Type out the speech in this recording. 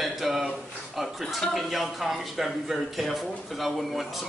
That critiquing young comics, you got to be very careful, because I wouldn't want